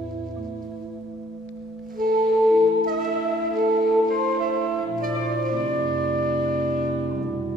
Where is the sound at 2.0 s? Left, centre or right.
Right.